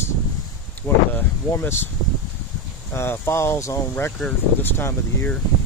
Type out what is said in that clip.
One of the warmest falls on record for this time of the year.